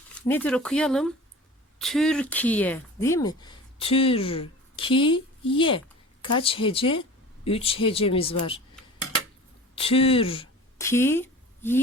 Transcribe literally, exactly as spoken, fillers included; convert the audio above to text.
Nedir okuyalım? Türkiye, değil mi? Türkiye. Kaç hece? Üç hecemiz var. Türkiye.